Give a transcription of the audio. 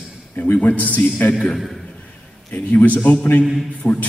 And we went to see Edgar, and he was opening for